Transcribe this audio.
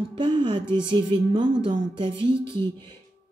Pas à des événements dans ta vie qui